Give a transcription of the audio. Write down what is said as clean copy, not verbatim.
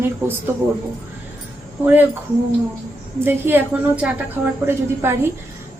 পোস্ত করবো। ওরে ঘুম, দেখি এখনও চাটা খাওয়ার পরে যদি পারি।